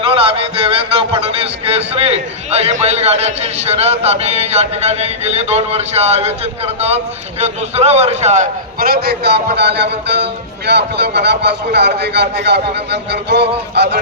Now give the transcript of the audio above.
म्हणून आम्ही देवेंद्र फडणवीस केसरी ही बैलगाड्याची शर्यत आम्ही या ठिकाणी गेली 2 वर्ष आयोजित करत आहोत. हे दुसरं वर्ष आहे. परत एकदा आपण आल्याबद्दल मी आपलं मनापासून हार्दिक हार्दिक अभिनंदन करतो. आदरणीय.